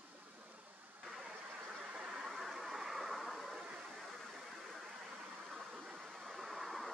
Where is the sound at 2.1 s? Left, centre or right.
Centre.